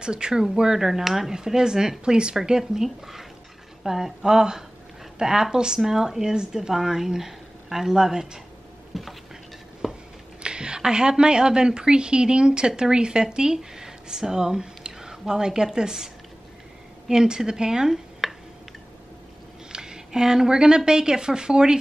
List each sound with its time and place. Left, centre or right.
0.0 s speech: right
8.9 s a sound: centre
9.8 s a sound: centre
10.4 s a woman's voice: right
17.1 s speech: centre
18.2 s tick-tock: centre
19.7 s a woman's voice: centre